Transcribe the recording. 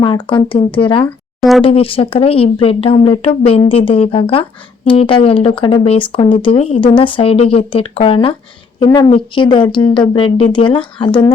ಮಾಡ್ಕೊಂಡು ತಿಂತೀರಾ. ನೋಡಿ ವೀಕ್ಷಕರೇ, ಈ ಬ್ರೆಡ್ ಆಮ್ಲೆಟು ಬೆಂದಿದೆ. ಇವಾಗ ನೀಟಾಗಿ ಎರಡು ಕಡೆ ಬೇಯಿಸ್ಕೊಂಡಿದ್ದೀವಿ. ಇದನ್ನು ಸೈಡಿಗೆ ಎತ್ತಿಟ್ಕೊಳ್ಳೋಣ. ಇನ್ನು ಮಿಕ್ಕಿದ ಎರಡು ಬ್ರೆಡ್ ಇದೆಯಲ್ಲ, ಅದನ್ನು.